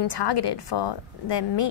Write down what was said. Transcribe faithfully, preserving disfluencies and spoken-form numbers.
Targeted for their meat.